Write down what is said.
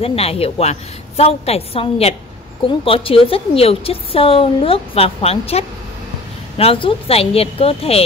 Rất là hiệu quả. Rau cải xoong Nhật cũng có chứa rất nhiều chất xơ, nước và khoáng chất. Nó giúp giải nhiệt cơ thể.